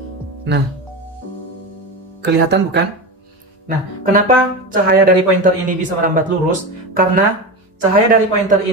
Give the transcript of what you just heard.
Nah, kelihatan bukan? Nah, kenapa cahaya dari pointer ini bisa merambat lurus? Karena cahaya dari pointer